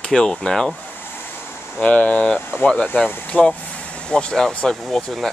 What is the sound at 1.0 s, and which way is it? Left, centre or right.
Waves, left.